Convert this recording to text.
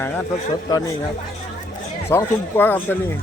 งานสดๆตอนนี้ครับ2 ทุ่มกว่าครับตอนนี้